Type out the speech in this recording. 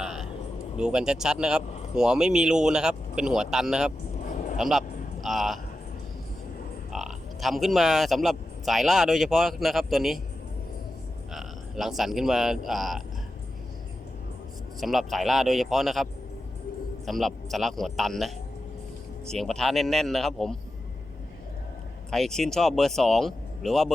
ดูกันชัดๆนะครับ หัวไม่มีรูนะครับ เป็นหัวตันนะครับ สำหรับ ทำขึ้นมาสำหรับสายล่าโดยเฉพาะนะครับตัวนี้ รังสรรค์ขึ้นมา สำหรับสายล่าโดยเฉพาะนะครับ สำหรับสลักหัวตันนะ เสียงประทะแน่น ๆ นะครับผม ใครชื่นชอบเบอร์2หรือว่าเบอร์